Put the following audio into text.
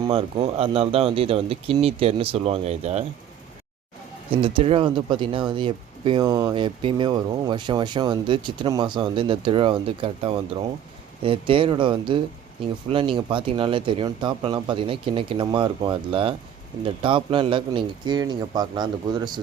இருக்கும். அதனால தான் வந்து இதை வந்து கிண்ணி தேர்னு சொல்லுவாங்க இதை. இந்த திருவிழா வந்து பார்த்திங்கன்னா வந்து எப்பயுமே வரும். வருஷம் வருஷம் வந்து சித்திரை மாதம் வந்து இந்த திருவிழா வந்து கரெக்டாக வந்துடும். இந்த தேரோட வந்து நீங்கள் ஃபுல்லாக நீங்கள் பார்த்தீங்கனாலே தெரியும். டாப்லலாம் பார்த்தீங்கன்னா கிண்ண கிண்ணமாக இருக்கும். அதில் இந்த டாப்லாம் இல்லை, நீங்கள் கீழே நீங்கள் பார்க்கலாம் அந்த குதிரை.